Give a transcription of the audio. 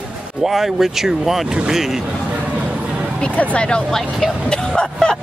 Why would you want to be? Because I don't like him.